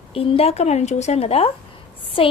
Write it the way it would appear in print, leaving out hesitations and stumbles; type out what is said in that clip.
ఇందాక మనం చూసాం కదా, సేమ్.